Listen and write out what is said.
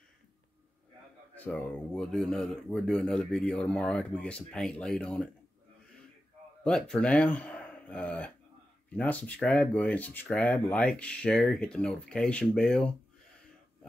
So we'll do another video tomorrow after we get some paint laid on it. But for now, if you're not subscribed, go ahead and subscribe, like, share, hit the notification bell.